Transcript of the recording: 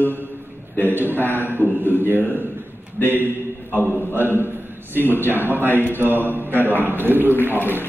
Để chúng ta cùng tưởng nhớ đêm Hồng Ân. Xin một tràng pháo tay cho ca đoàn Nữ Vương Hòa Bình.